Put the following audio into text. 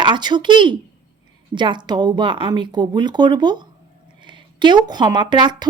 আছো কি, যা তওবা আমি কবুল করব? কেউ ক্ষমা প্রার্থনা।